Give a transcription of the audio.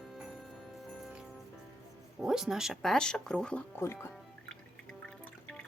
Ось наша перша кругла кулька.